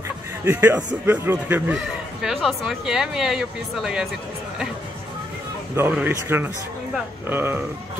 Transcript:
I ja sam bežao od hemije. Bežala sam od hemije i upisala jezički smer. Dobro, iskrena si. Da.